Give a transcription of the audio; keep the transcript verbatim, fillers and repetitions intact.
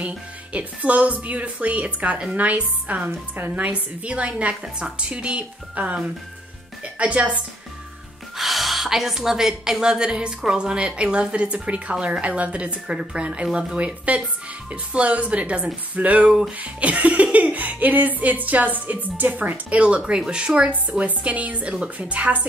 It flows beautifully. It's got a nice, um, it's got a nice V-line neck that's not too deep. Um, I just, I just love it. I love that it has corals on it. I love that it's a pretty color. I love that it's a critter print. I love the way it fits. It flows, but it doesn't flow. It is, it's just, it's different. It'll look great with shorts, with skinnies. It'll look fantastic.